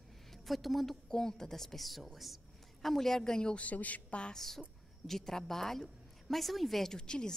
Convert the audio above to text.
Foi tomando conta das pessoas. A mulher ganhou o seu espaço de trabalho, mas ao invés de utilizar